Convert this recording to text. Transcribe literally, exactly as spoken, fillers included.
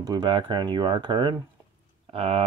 Blue background U R card. Uh,